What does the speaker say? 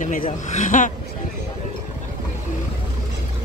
The middle.